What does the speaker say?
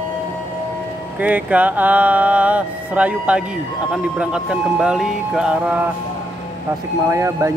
Oke, KA Serayu Pagi akan diberangkatkan kembali ke arah Tasikmalaya,